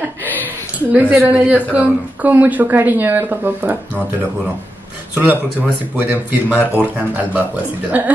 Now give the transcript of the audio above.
Lo hicieron ellos con mucho cariño, ¿verdad, papá? No, te lo juro. Solo la próxima vez si pueden firmar Orhan al bajo, así de la...